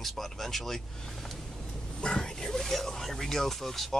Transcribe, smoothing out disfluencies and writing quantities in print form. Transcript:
Spot eventually. All right, here we go. Here we go, folks.